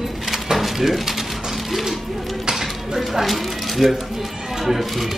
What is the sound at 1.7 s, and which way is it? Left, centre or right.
Mechanisms, centre.